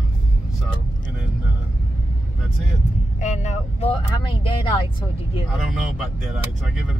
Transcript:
So, and then that's it. And how many deadites would you give it? I don't know about deadites. I give it